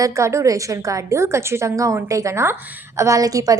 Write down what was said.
Card, ration card ఖచ్చితంగా ఉంటే గన వాళ్ళకి.